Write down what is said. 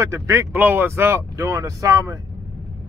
Put the big blowers up during the summer.